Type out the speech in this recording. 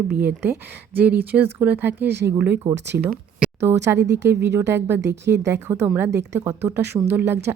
বিয়েতে যে রিচুয়ালসগুলো থাকে সেগুলোই করছিল। তো চারিদিকে ভিডিওটা একবার দেখিয়ে দেখো তোমরা, দেখতে কতটা সুন্দর লাগছে।